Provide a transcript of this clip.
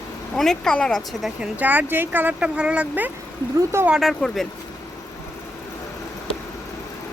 অনেক কালার আছে দেখেন, যার যেই কালারটা ভালো লাগবে দ্রুত অর্ডার করবেন।